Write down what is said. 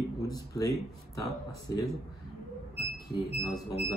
O display tá aceso. Aqui nós vamos